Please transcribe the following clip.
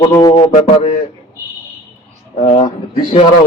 কোনো ব্যাপারে দিশেহারা।